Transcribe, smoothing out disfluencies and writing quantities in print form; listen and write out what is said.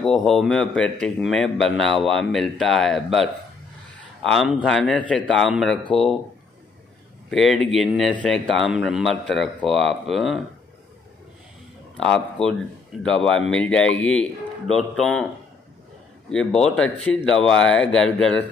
को होम्योपैथिक में बना हुआ मिलता है। बस आम खाने से काम रखो, पेड़ गिनने से काम मत रखो। आपको दवा मिल जाएगी। दोस्तों, ये बहुत अच्छी दवा है, घर घर।